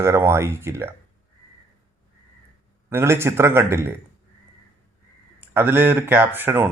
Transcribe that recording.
ദോഷകരമായിരിക്കില്ല. നിങ്ങൾ ഈ ചിത്രം കണ്ടില്ലേ? അതിലൊരു ക്യാപ്ഷനുണ്ട്.